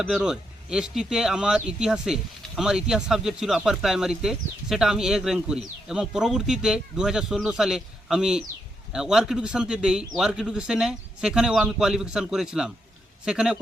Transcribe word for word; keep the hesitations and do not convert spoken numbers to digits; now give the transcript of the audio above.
বেরোয় এসটিতে আমার ইতিহাসে, আমার ইতিহাস সাবজেক্ট ছিল আপার প্রাইমারিতে, সেটা আমি এক র্যাঙ্ক করি। এবং পরবর্তীতে দু হাজার ষোলো সালে আমি ওয়ার্ক এডুকেশানতে দেই। ওয়ার্ক এডুকেশনে সেখানেও আমি কোয়ালিফিকেশান করেছিলাম, সেখানে।